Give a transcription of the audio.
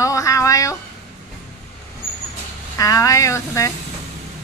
Oh, how are you? How are you today?